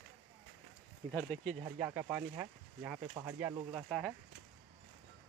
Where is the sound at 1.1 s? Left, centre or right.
Centre.